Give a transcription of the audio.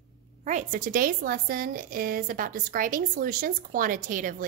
All right, so today's lesson is about describing solutions quantitatively.